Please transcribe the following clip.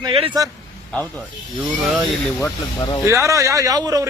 ಹೇಳಿ ಸರ್. ಹೌದು, ಇವರು ಇಲ್ಲಿ ಹೋಟ್ಲಿಗೆ ಬರೋ ಯಾರೋ ಯಾವ ಊರವ್ರು?